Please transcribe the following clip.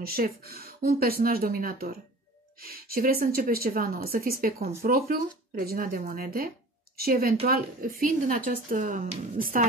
Șef, un personaj dominator. Și vreți să începeți ceva nou, să fiți pe cont propriu, regina de monede, și eventual, fiind în această stare,